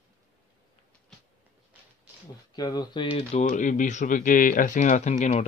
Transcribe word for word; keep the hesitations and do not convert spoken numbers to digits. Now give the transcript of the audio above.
उसके बाद दोस्तों ये दो ये बीस रुपये के एस सिंगनाथन के नोट।